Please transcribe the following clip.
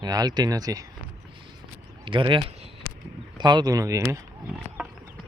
હાલતી નથી, ઘરે ફાવતું નથી એને.